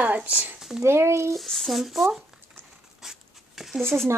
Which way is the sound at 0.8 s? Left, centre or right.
Right.